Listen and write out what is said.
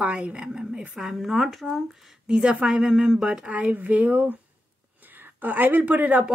5 mm. If I'm not wrong, these are 5 mm, but I will put it up.